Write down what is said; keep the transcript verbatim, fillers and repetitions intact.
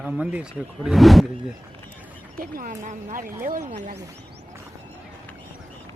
આ મંદિર છે, ખોડિયાર મંદિર છે. કેટલું આમ આમ મારી લેવલમાં લાગે.